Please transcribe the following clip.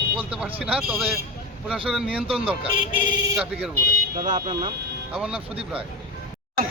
বলতে পারছি না, তবে প্রশাসনের নিয়ন্ত্রণ দরকার ট্রাফিকের উপরে। দাদা, আপনার নাম? আমার নাম সুদীপ রায়।